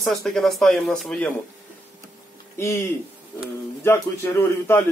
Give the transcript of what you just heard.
Все ж таки настаємо на своєму. І дякуючи Григорію Віталійовичу,